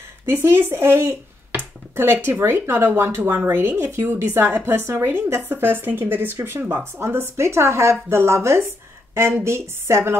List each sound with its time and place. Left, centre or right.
0.3 s a woman's voice: right
1.5 s finger snapping: right
2.2 s a woman's voice: right